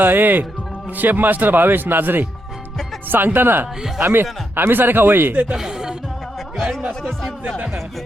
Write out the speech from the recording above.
ए chef master Bhavesh नाजरे सांगता ना, आम्ही सारे खवय्ये.